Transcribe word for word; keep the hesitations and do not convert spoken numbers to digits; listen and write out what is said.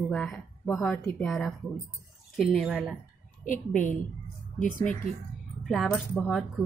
हुआ है, बहुत ही प्यारा फूल खिलने वाला। एक बेल जिसमें कि फ्लावर्स बहुत खूब।